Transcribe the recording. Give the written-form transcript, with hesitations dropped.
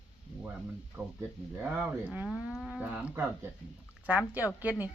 ว่ามัน97นี่แล้วเลย อืม 397นี่ 397นี่